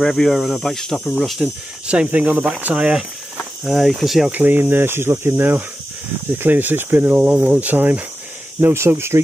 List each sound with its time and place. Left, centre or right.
0.0 s speech: centre
1.0 s speech: centre
1.4 s speech: centre
2.0 s speech: right
3.6 s speech: centre
4.3 s speech: right
8.5 s speech: right